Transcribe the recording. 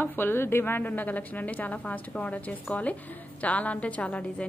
Full demand ఉన్న collection అండి. చాలా ఫాస్ట్గా ఆర్డర్ చేసుకోవాలి. చాలా అంటే చాలా డిజైన్.